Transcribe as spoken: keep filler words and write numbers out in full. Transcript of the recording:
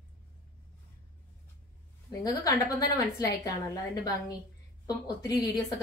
നിങ്ങൾക്ക് കണ്ടപ്പം തന്നെ മനസ്സിലായി കാണുമല്ലോ അതിന്റെ ഭംഗി. ഇപ്പം ഒത്തിരി വീഡിയോസ് ഒക്കെ.